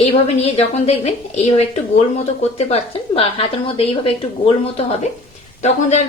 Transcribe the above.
এইভাবে নিয়ে যখন দেখবেন এইভাবে একটু গোল মতো করতে পারছেন বা হাতের মধ্যে এইভাবে একটু গোল মতো হবে, তখন।